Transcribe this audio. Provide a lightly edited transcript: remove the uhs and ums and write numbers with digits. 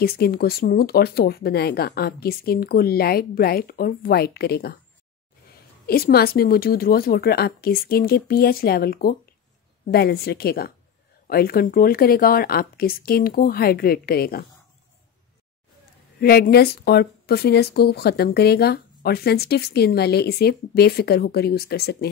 Skin को smooth और soft बनाएगा, आपकी स्किन को लाइट, ब्राइट और वाइट करेगा। इस मास्क में मौजूद रोज़ वाटर आपकी स्किन के pH level को बैलेंस रखेगा, ऑयल कंट्रोल करेगा और आपकी स्किन को हाइड्रेट करेगा, रेडनेस और पफीनेस को ख़त्म करेगा और सेंसिटिव स्किन वाले इसे बेफिक्र होकर यूज़ कर सकते हैं।